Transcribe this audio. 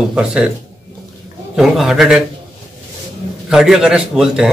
ऊपर से कि उनका heart attack, cardiac arrest बोलते हैं।